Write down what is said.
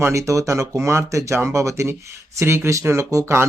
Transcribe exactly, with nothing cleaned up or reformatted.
మణితో తన కుమార్తె జాంబవతిని శ్రీకృష్ణునకు కాను.